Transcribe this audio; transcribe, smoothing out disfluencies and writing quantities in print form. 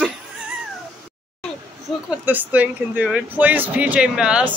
Look what this thing can do. It plays PJ Masks.